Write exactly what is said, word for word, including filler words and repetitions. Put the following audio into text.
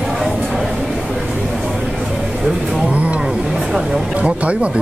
うん。台湾で。